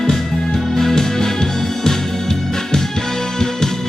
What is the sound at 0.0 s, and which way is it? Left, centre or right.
Music, centre.